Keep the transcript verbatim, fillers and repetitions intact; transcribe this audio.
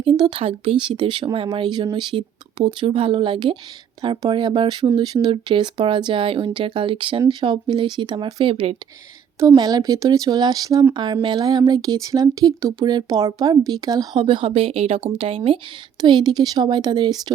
কিন্তু থাকবেই শীতের সময়। আমার এই জন্য শীত প্রচুর ভালো লাগে। তারপরে আবার সুন্দর সুন্দর ড্রেস পরা যায়, উইন্টার কালেকশান, সব মিলে শীত আমার ফেভারেট। তো মেলার ভেতরে চলে আসলাম। আর মেলায় আমরা গিয়েছিলাম ঠিক দুপুরের পর পর, বিকাল হবে হবে এইরকম টাইমে। তো এইদিকে সবাই তাদের।